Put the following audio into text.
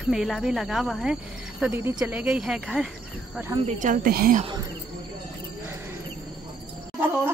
मेला भी लगा हुआ है। तो दीदी चले गई है घर और हम भी चलते हैं अब।